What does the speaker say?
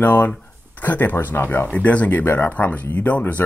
On, cut that person off, y'all. It doesn't get better. I promise you. You don't deserve.